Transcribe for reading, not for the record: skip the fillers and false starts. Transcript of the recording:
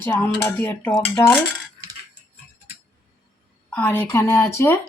আমড়া দিয়ে টক ডাল, আর এখানে আছে।